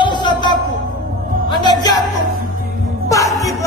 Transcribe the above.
Usah takut. Anda jatuh, bangkit.